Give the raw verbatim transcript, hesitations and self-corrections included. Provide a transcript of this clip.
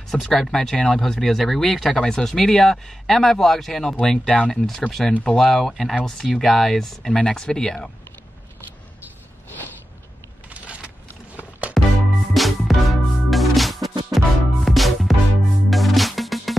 Subscribe to my channel. I post videos every week. Check out my social media and my vlog channel, linked down in the description below. And I will see you guys in my next video.